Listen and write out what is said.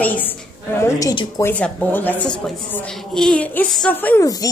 Fez um monte de coisa, bolo, essas coisas. E isso só foi um vídeo.